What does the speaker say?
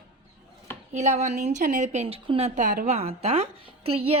ఇలా 1 ఇంచ్ అనేది పెంచుకున్న తర్వాత క్లియర్.